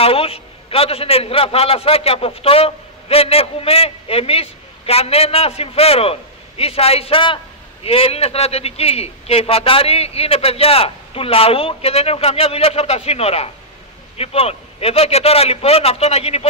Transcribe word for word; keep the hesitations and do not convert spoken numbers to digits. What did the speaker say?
Λαούς κάτω στην Ερυθρά Θάλασσα και από αυτό δεν έχουμε εμείς κανένα συμφέρον. Ίσα ίσα οι Έλληνες στρατιωτικοί και οι φαντάροι είναι παιδιά του λαού και δεν έχουν καμιά δουλειά έξω από τα σύνορα. Λοιπόν, εδώ και τώρα λοιπόν αυτό να γίνει.